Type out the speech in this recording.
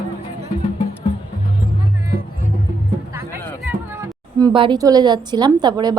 বাড়ি চলে যাচ্ছিলাম, তারপরে।